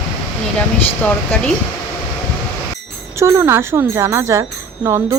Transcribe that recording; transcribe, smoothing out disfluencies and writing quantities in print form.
নিরামিষ তরকারি। চলুন আসুন জানা যাক নন্দন।